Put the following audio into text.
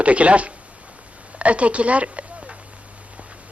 Ötekiler? Ötekiler.